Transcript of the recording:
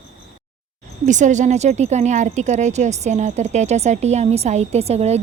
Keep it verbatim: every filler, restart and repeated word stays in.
विसर्जनाच्या ठिकाणी आरती करायची असते ना, तर त्याच्यासाठी आम्ही साहित्य सगळं.